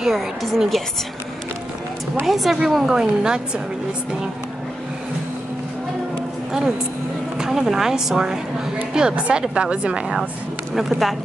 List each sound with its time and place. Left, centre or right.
0.0 s a woman's voice: centre
2.2 s a woman's voice: centre
7.3 s a woman's voice: centre
10.7 s a woman's voice: centre